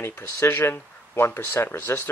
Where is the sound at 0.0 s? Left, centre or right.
Left.